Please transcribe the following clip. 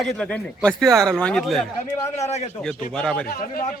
मागितलं त्यांनी. 35,000ला मागितलंय. कमी मागणारा घेतो. घेतो, बराबर आहे. कमी माग.